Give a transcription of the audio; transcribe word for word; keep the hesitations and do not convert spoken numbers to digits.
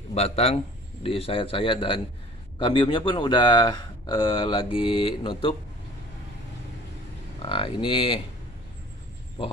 Batang, di sayat-sayat, dan kambiumnya pun udah eh, lagi nutup. Nah, ini.